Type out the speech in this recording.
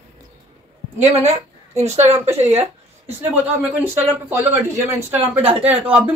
ये मैंने इंस्टाग्राम पे से लिया है, इसलिए बोलता हूँ आप मेरे को इंस्टाग्राम पे फॉलो कर दीजिए। मैं इंस्टाग्राम पे डालते रहता हूँ, आप भी।